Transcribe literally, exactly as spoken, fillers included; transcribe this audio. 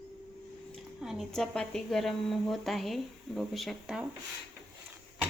आणि चपाती गरम होत आहे, बघू शकता.